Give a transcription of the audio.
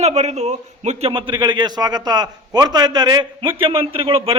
ಬರೆದು ಮುಖ್ಯಮಂತ್ರಿಗಳಿಗೆ ಸ್ವಾಗತ ಕೋರ್ತಾ ಇದ್ದಾರೆ. ಮುಖ್ಯಮಂತ್ರಿಗಳು.